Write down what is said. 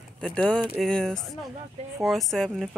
The Dove is $4.75.